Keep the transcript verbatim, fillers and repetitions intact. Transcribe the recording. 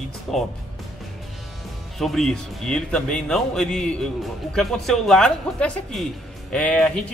De Sinop sobre isso. E ele também não, ele, o que aconteceu lá não acontece aqui. É, a gente